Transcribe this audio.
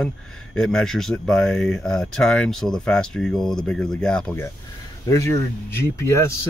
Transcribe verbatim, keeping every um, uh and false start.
It measures it by uh, time, so the faster you go, the bigger the gap will get. There's your G P S.